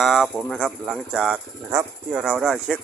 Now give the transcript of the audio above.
ครับผมนะครับหลังจากนะครับที่เราได้เช็ค